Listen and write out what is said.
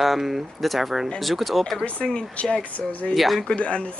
The Tavern. Zoek het op. Everything in Czech, so they even could understand.